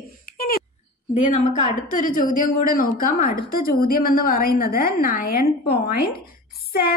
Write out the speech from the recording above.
ഇനി ഇതേ നമുക്ക് അടുത്തൊരു ചോദ്യം കൂടെ നോക്കാം. അടുത്ത ചോദ്യം എന്ന് പറയുന്നത് 9.7.